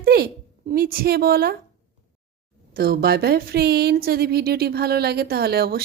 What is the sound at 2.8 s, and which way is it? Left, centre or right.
Speech, right.